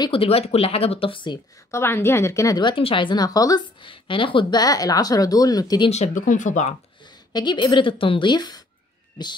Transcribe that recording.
هوريكم دلوقتي كل حاجة بالتفصيل. طبعا دي هنركنها دلوقتي مش عايزينها خالص. هناخد بقى ال10 دول نبتدي نشبكهم في بعض. هجيب إبرة التنظيف.